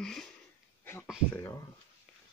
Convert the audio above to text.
Säger jag.